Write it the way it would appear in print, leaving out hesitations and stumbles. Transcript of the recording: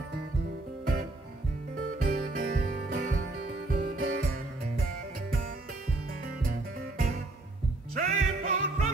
Train pulled from